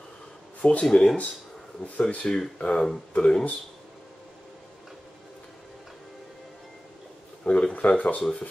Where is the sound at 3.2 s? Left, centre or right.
Centre.